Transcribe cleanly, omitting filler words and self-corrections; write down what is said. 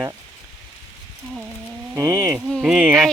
นี่ไง